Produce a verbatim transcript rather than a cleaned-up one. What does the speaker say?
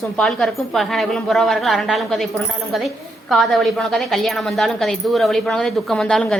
பால் கறக்கும் பகனைகளும் புறவார்கள். அரண்டாலும் கதை, புரண்டாலும் கதை, காத வழி போன கதை, கல்யாணம் வந்தாலும் கதை, தூர வழி போன கதை, துக்கம் வந்தாலும் கதை.